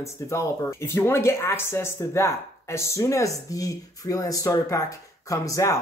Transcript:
Developer. If you want to get access to that, as soon as the Freelance Starter Pack comes out,